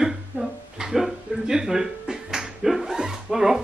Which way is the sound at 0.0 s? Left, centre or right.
Centre.